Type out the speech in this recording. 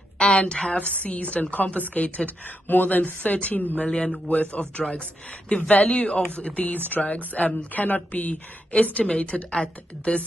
And have seized and confiscated more than 13 million worth of drugs. The value of these drugs cannot be estimated at this.